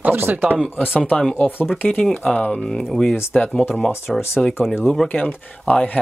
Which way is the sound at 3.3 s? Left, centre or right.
Left.